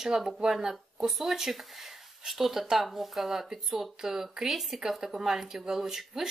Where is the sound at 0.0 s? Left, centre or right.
Centre.